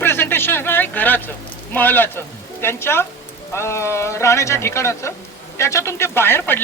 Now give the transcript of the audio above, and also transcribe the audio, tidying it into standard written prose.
Presentation आहे घराचं, महलाचं, त्यांच्या राहण्याच्या ठिकाणाचं. त्याच्यातून ते बाहेर पडले.